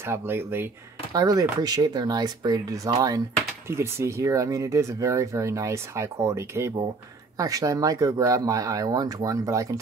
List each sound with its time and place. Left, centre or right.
0.0 s speech: right
1.1 s speech: right
3.6 s speech: right
7.3 s speech: right